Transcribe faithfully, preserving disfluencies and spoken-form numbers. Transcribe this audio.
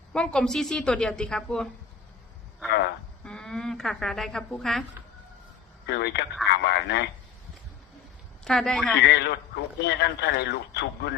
วงกลมซีซีตัวเดียวติครับปู เออ อืมค่ะค่ะได้ครับปูคะ ซื้อไว้จักห้าบาทนะ ค่ะได้ค่ะ สิได้รถทุกเนี่ยท่านถ้าได้ลูกทุกอยู่